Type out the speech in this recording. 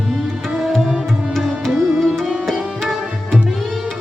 મીઠા મધુર મીઠા.